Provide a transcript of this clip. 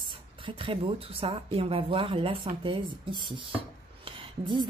Très très beau tout ça. Et on va voir la synthèse ici. 10.